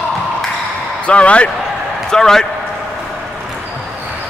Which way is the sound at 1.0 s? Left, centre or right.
Left.